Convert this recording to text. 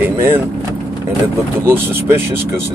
Came in, and it looked a little suspicious because